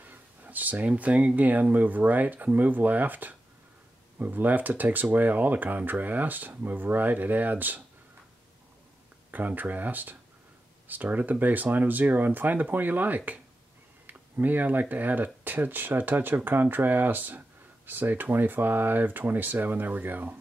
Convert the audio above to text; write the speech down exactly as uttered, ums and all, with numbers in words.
Same thing again, move right and move left. Move left, it takes away all the contrast. Move right, it adds contrast. Start at the baseline of zero and find the point you like. Me, I like to add a touch, a touch of contrast, say twenty-five, twenty-seven, there we go.